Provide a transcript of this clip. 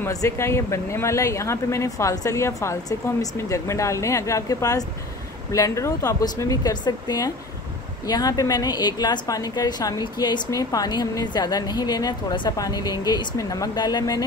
मज़े का ये बनने वाला है। यहाँ पे मैंने फालसा लिया, फालसे को हम इसमें जग में डाल रहे हैं। अगर आपके पास ब्लेंडर हो तो आप उसमें भी कर सकते हैं। यहाँ पे मैंने 1 गिलास पानी का शामिल किया। इसमें पानी हमने ज़्यादा नहीं लेना है, थोड़ा सा पानी लेंगे। इसमें नमक डाला मैंने।